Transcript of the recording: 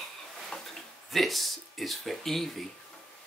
This is for Evie.